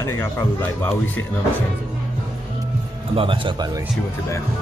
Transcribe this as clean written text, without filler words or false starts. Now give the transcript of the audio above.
I know you all probably like, why are we sitting on the same? I'm by myself, by the way. She went to the bathroom.